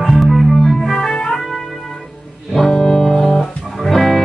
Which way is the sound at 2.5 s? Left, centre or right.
Centre.